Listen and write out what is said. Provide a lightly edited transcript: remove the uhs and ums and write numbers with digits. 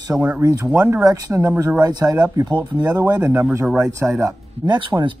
So when it reads one direction, the numbers are right side up. You pull it from the other way, the numbers are right side up. Next one is